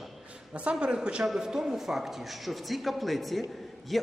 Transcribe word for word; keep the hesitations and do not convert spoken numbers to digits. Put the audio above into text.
Насамперед, хоча б в тому факті, що в цій каплиці є